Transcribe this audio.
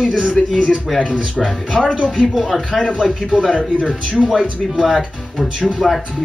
This is the easiest way I can describe it. Pardo people are kind of like people that are either too white to be black or too black to be